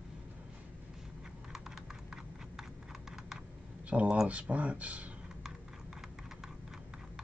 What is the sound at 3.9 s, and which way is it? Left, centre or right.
Speech, right.